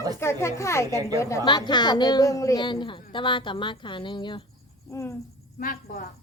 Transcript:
ก็คล้ายๆกันเบิดนะ มักหาหนึ่ง เบิ่งเลข แม่นค่ะ แต่ว่ากับมักหาหนึ่งอยู่ อืม มากบ่